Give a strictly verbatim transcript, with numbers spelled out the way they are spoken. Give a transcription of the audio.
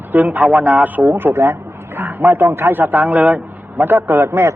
จึงภาวนาสูงสุดแล้ว ค่ะ ไม่ต้องใช้สตังค์เลย มันก็เกิดเมต